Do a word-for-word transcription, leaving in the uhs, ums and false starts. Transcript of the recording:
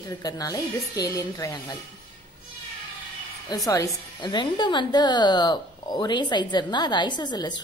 இருக்கிறதுனால இது ஸ்கேலியன் triangle. Sorry, ரெண்டும் வந்து ஒரே சைஸ் இருந்தா அது ஐசோசெலஸ்.